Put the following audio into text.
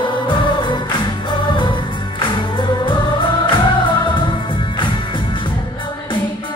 Hello, my name.